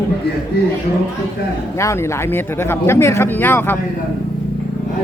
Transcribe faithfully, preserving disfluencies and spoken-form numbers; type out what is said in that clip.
เกียรติที่เคารพทุกท่าน ยาวนี่หลายเมตรเลยนะครับจักเมตรครับนี่ยาวครับ